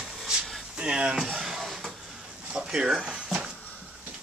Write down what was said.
And up here,